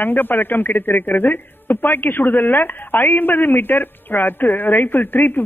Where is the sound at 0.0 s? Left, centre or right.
Left.